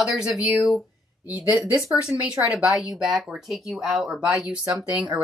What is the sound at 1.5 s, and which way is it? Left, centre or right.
Speech, right.